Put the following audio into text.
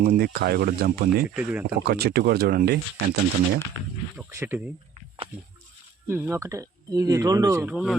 ఉంది, కాయ కూడా జంప్ ఉంది. ఒక్కొక్క చెట్టు కూడా చూడండి ఎంత ఎంత ఉన్నాయో. ఒక చెట్టు ఇది. ఒకటే ఇది రెండు. రెండు.